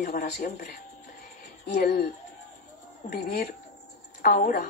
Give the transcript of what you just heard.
Para siempre. Y el vivir ahora.